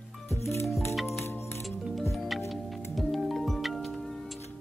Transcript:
(no speech)